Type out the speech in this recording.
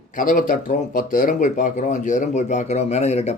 கதவை தட்டுறோம், 10 நேரம் போய் பார்க்குறோம், 5 நேரம் போய் பார்க்குறோம், மேனேஜர்கிட்ட.